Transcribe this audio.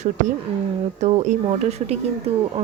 তো এই মটরশুঁটি কিন্তু